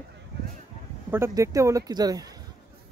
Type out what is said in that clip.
But अब देखते हैं वो लोग किधर है।